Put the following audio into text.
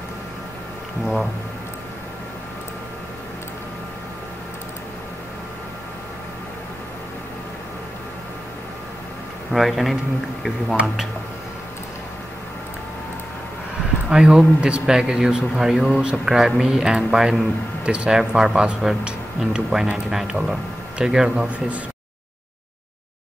Wow. Write anything if you want. I hope this pack is useful for you. Subscribe me and buy this app for password in $2.99. Take care, love.